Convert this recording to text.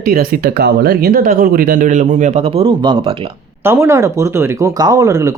ரசித்த காவலர். இந்த தகவல் குறித்த அந்த வீடியோவில் முழுமையாக பார்க்க போறோம். வாங்க பார்க்கலாம். தமிழ்நாடை பொறுத்த வரைக்கும் காவலர்களுக்கு